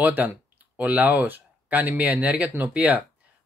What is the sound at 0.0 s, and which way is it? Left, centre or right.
Speech, right.